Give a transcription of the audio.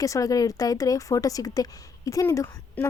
Case ಒಳಗಡೆ ಇಡ್ತಾ ಇದ್ದರೆ ಫೋಟೋ ಸಿಗುತ್ತೆ. ಇದೇನಿದು?